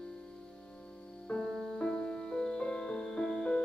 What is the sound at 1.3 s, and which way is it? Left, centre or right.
Music, left.